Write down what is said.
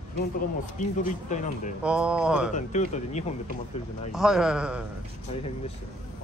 フロントがもうスピンドル一体なんで、ただ単にトヨタで2本で止まってるじゃないんで、大変でしたよ。